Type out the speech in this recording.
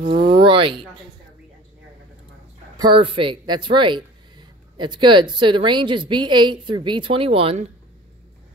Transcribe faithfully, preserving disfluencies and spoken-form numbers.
Right. Nothing's gonna read engineering under the Miles Trail. Perfect. That's right. That's good. So the range is B eight through B twenty-one.